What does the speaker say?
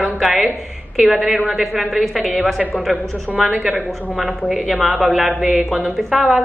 Caer que iba a tener una tercera entrevista que ya iba a ser con recursos humanos y que recursos humanos pues llamaba para hablar de cuándo empezaba,